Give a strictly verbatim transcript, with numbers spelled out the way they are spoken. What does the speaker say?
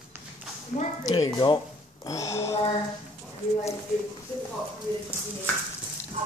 The more There you go. The more I realized it was difficult for me to just make.